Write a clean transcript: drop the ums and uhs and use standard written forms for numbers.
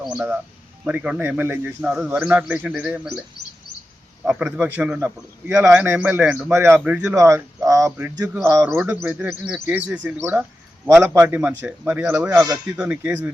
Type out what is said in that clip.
ఉన్నదా? మరి ఇక్కడ ఉన్న ఎమ్మెల్యే ఏం చేసిన? ఆ రోజు వరి నాట్లు వేసిండు ఇదే ఎమ్మెల్యే ఆ ప్రతిపక్షంలో ఉన్నప్పుడు. ఇవాళ ఆయన ఎమ్మెల్యే అండు. మరి ఆ బ్రిడ్జ్లో ఆ బ్రిడ్జ్కు ఆ రోడ్డుకు వ్యతిరేకంగా కేసు వేసింది కూడా వాళ్ళ పార్టీ మనిషే. మరి అలా పోయి ఆ వ్యక్తితో కేసు.